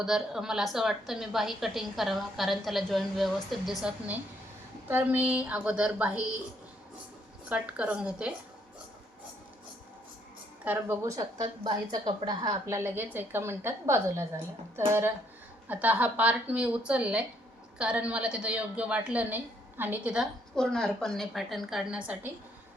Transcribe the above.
अगोदर मला असं वाटतं मी बाही कटिंग करावा, कारण त्याला जॉईंट व्यवस्थित दिसत नाही. तर मी अगोदर बाही कट करून घेते. तर बघू शकतात, बाहीचा कपडा हा आपला लगेच एका मिनटात बाजूला झाला. तर आता हा पार्ट मी उचलला आहे, कारण मला तिथं योग्य वाटलं नाही आणि तिथं पूर्ण पण नाही पॅटर्न काढण्यासाठी.